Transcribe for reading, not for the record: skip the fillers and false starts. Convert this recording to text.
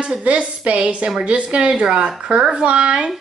To this space, and we're just going to draw a curved line.